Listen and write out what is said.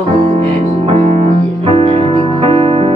Эн.